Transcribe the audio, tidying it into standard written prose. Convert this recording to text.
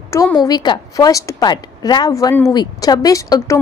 2 movie का first part Ra.One movie 26 अक्टूबर।